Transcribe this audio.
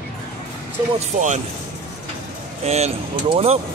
So much fun. And we're going up.